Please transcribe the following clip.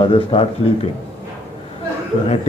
Others start sleeping. So when I